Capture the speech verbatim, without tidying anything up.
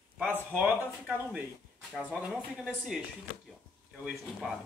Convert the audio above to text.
Para as rodas ficar no meio. Porque as rodas não ficam nesse eixo, fica aqui, ó. Que é o eixo do pallet.